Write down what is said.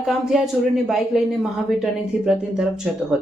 કામથી આ ચોરીની બાઇક લઈને મહાવીર ટર્નિંગથી પ્રતિન તરફ જતો હતો.